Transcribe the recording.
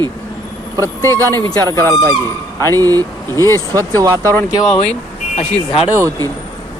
प्रत्येकाने विचार करायला पाहिजे. आणि हे स्वच्छ वातावरण केव्हा होईल? अशी झाडं होतील.